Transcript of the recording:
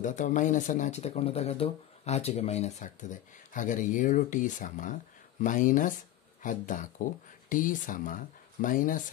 ಅಥವಾ ಮೈನಸನ್ನು ಆಚೆ ತಗೊಂಡಾಗ ಅದು ಆಚೆಗೆ ಮೈನಸ್ ಆಗ್ತದೆ. ಹಾಗಾದರೆ 7t ಸಮ ಮೈನಸ್ 14, ಟಿ ಸಮ ಮೈನಸ್.